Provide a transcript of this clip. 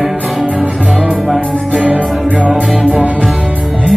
Slow and still go on.